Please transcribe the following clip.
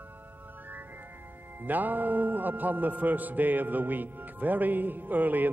Now, upon the first day of the week, very early in